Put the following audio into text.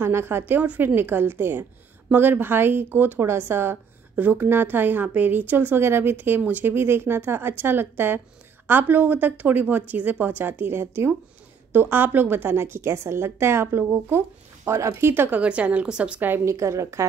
खाना खाते हैं और फिर निकलते हैं। मगर भाई को थोड़ा सा रुकना था यहाँ पे, रिचुअल्स वगैरह भी थे, मुझे भी देखना था, अच्छा लगता है। आप लोगों तक थोड़ी बहुत चीज़ें पहुँचाती रहती हूँ, तो आप लोग बताना कि कैसा लगता है आप लोगों को। और अभी तक अगर चैनल को सब्सक्राइब नहीं कर रखा है।